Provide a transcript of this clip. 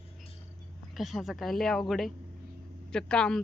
कशाचं काय लय अवघड आहे. ते काम.